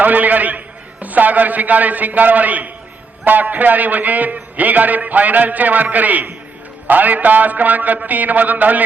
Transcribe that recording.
धावलेली गाडी सागर शिंगारे शिंगारवाडी पाखरे आणि वजीर ही गाडी फायनलचे मानकरी. आणि तास क्रमांक 3 मधून धावली.